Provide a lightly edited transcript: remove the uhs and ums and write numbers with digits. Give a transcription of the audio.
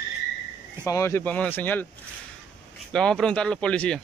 Vamos a ver si podemos enseñar. Le vamos a preguntar a los policías.